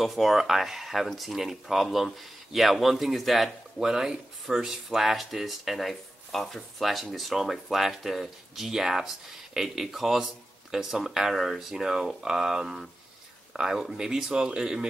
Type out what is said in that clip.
So far I haven't seen any problem. Yeah, one thing is that when I first flashed this, and after flashing this ROM, I flashed the GApps, it caused some errors, you know. Maybe as well, it may